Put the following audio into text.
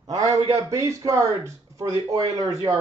All right, we got base cards for the Oilers,